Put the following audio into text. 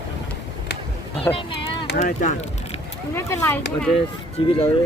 ได้ไหมอะ ได้จ้ะ มันไม่เป็นไรใช่ไหม มันจะชีวิตเรา